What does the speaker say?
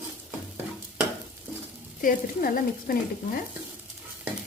சேர்த்துட்டு நல்லா மிக்ஸ் பண்ணி விட்டுக்குங்க.